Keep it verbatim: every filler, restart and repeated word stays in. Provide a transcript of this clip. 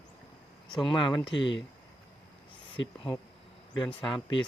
ส่งมาวันที่ สิบหก เดือน สาม ปี